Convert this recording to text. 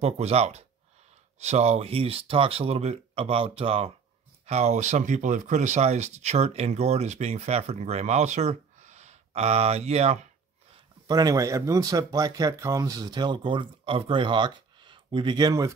Book was out. So he talks a little bit about how some people have criticized Chert and Gord as being Fafhrd and Grey Mouser. Yeah. But anyway, At Moonset, Black Cat Comes is a tale of Gord of Greyhawk. We begin with